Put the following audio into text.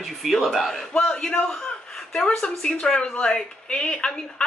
Did you feel about it? Well, you know, there were some scenes where I was like, I mean,